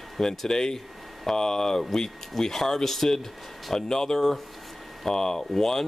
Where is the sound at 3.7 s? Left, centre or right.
Left.